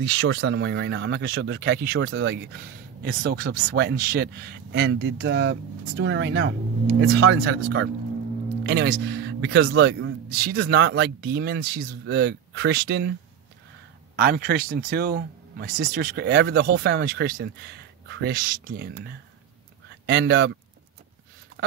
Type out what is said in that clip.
These shorts that I'm wearing right now. I'm not gonna show they're khaki shorts. They're like, it soaks up sweat and shit, and it's doing it right now. It's hot inside of this car. Anyways, because look, she does not like demons. She's Christian. I'm Christian too. My sister's Christian. The whole family's Christian. Christian. And I